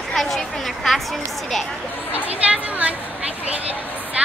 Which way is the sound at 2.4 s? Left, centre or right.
Right.